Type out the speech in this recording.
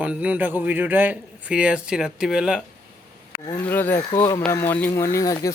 Continue থাকো ভিডিওটায়, ফিরে আসছি রাত্রিবেলা। বন্ধুরা দেখো, আমরা মর্নিং মর্নিং আজকে।